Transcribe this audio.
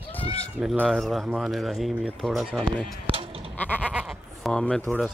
बिस्मिल्लाहिर्रहमानिर्रहीम। ये थोड़ा सा हमने फार्म में थोड़ा।